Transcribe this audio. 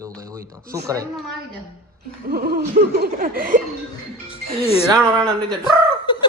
એવું કઈ હોય તો શું કરાય? એમનેમ આવી જાય. ઈ રાણો રાણો લીધે.